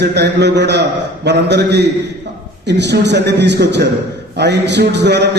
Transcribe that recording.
టైంలో కూడా మనందరికీ ఇన్స్టిట్యూట్స్ అన్ని తీసుకొచ్చారు. ఆ ఇన్స్టిట్యూట్స్ ద్వారా.